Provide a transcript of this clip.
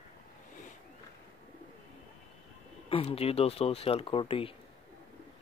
जी दोस्तों, सियालकोटी।